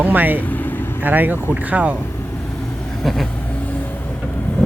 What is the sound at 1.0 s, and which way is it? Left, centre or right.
Speech, right.